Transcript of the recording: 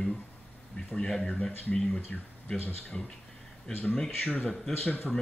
Before you have your next meeting with your business coach is to make sure that this information